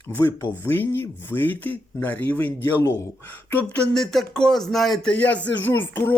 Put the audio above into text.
Ви повинні вийти на рівень діалогу. Тобто не тако, знаєте, я сижу з